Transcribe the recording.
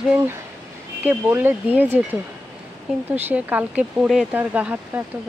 হাজবেন্ডকে বললে দিয়ে যেত, কিন্তু সে কালকে পড়ে তার গা হাত পা এত।